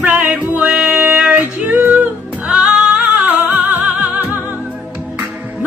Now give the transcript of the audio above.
Right where you are.